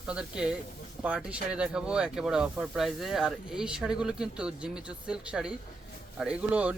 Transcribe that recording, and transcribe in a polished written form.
আপনাদেরকে পার্টি শাড়ি দেখাবো একেবারে অফার প্রাইসে। আর এই শাড়িগুলো কিন্তু Jimmy Choo silk sari, আর এগুলো।